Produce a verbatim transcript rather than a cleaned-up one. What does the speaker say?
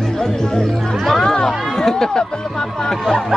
Belum apa-apa.